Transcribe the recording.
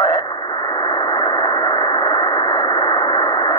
Ahead.